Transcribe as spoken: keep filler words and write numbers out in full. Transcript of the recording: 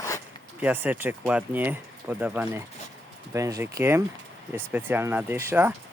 Piaseczek ładnie podawany wężykiem. Jest specjalna dysza.